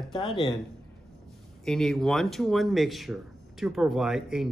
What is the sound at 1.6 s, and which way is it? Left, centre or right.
Speech, centre.